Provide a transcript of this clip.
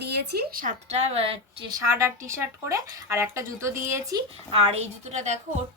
দিয়েছি 7টা শার্ট আর T shirt করে, আর একটা জুতো দিয়েছি। আর এই জুতোটা দেখো ওর।